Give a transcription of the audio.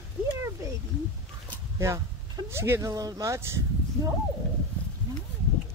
Here, baby. Yeah. She getting a little much? No. No.